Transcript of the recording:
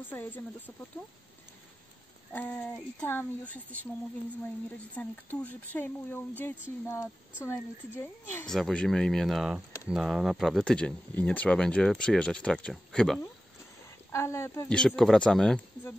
Jedziemy do Sopotu. I tam już jesteśmy umówieni z moimi rodzicami, którzy przejmują dzieci na co najmniej tydzień. Zawozimy im je na naprawdę tydzień i nie trzeba będzie przyjeżdżać w trakcie. Chyba. Ale pewnie I szybko wracamy. Za